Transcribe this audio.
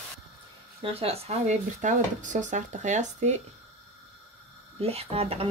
Maasha Allah asxaabey, birtaawada dabka soo saarta qiyaastii 6 qaada.